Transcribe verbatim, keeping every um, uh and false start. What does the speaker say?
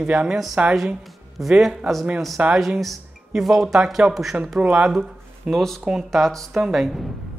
Enviar mensagem, ver as mensagens e voltar aqui, ó, puxando para o lado nos contatos também.